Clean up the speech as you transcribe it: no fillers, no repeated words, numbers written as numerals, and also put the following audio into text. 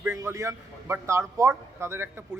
বেঙ্গলিয়ান, but তারপর তাদের একটা।